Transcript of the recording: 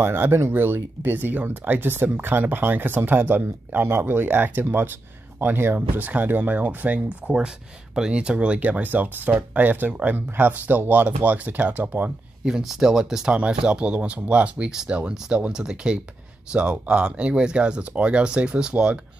I've been really busy. I just am kind of behind because sometimes I'm not really active much on here. I'm just kind of doing my own thing, of course, but I need to really get myself to start. I have still a lot of vlogs to catch up on. Even still at this time, I have to upload the ones from last week still, and still into the Cape. So, anyways, guys, that's all I got to say for this vlog.